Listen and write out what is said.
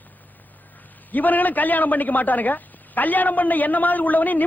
இவனுங்களும் கல்யாணம் பண்ணிக்க மாட்டானுங்க. கல்யாணம் பண்ண என்ன மாதிரி உள்ளவனே.